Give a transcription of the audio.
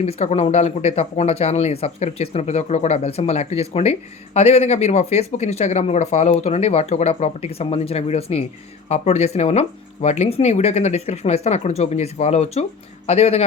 Miss కాకుండా ఉండాలనుకుంటే తప్పకుండా ఛానల్ని సబ్స్క్రైబ్ చేసుకున్న ప్రతి ఒక్కరు కూడా bell symbol active చేసుకోండి. అదేవిధంగా మీరు మా ఫేస్బుక్, ఇన్స్టాగ్రామ్లో కూడా ఫాలో అవుతుండండి. వాటిలో కూడా ప్రాపర్టీకి సంబంధించిన వీడియోస్ని అప్లోడ్ చేస్తూనే ఉన్నాం. వాటి లింక్స్ని వీడియో కింద డిస్క్రిప్షన్లో ఇస్తాను, అక్కడ నుంచి ఓపెన్ చేసి ఫాలో అవ్వచ్చు. అదేవిధంగా.